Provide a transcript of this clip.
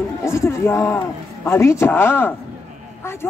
Hostia, Aditza! Ah, jo.